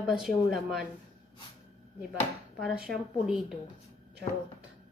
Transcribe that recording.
Labas yung laman. Diba? Para siyang pulido. Charot.